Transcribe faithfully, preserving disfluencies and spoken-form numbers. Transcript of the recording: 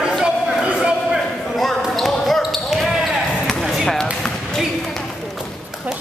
Nice pass.